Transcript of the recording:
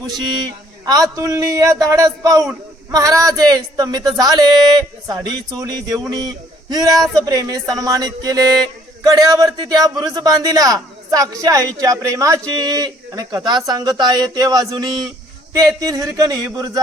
खुशी अतुलनीय धाडस पाहून महाराजे स्तंभित झाले. साडी चोली देऊनी हिरास प्रेमे सन्मानित केले. कड्यावरती त्या बुरुज बांधिला साक्षी आईच्या प्रेमाची आणि कथा सांगत आहे ते वाजुनी तेथील हिरकणी बुरुजा.